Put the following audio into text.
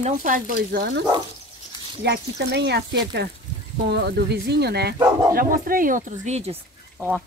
Não faz 2 anos. E aqui também é a cerca do vizinho, né? Já mostrei em outros vídeos, ó.